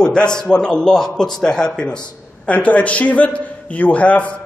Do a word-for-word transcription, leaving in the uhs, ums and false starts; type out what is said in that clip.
That's when Allah puts the happiness. And to achieve it, you have